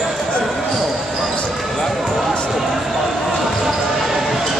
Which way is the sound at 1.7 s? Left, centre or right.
Centre.